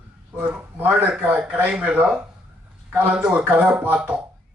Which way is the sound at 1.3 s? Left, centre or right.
Right.